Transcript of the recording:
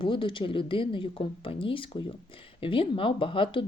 Будучи людиною компанійською, він мав багато.